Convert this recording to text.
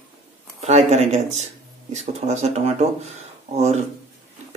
Fry करेंगे आज इसको थोड़ा सा टमाटो और।